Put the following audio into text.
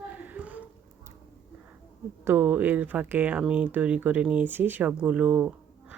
তো এর ফাঁকে আমি তৈরি করে নিয়েছি সবগুলো।